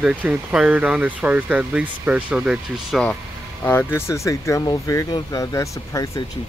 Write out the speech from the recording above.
That you inquired on as far as that lease special that you saw. This is a demo vehicle. That's the price that you